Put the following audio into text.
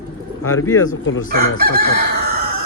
Harbi yazık olur sana aslan parçası.